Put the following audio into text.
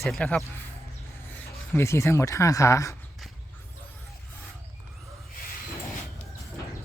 เสร็จแล้วครับ เวทีทั้งหมด 5 ขา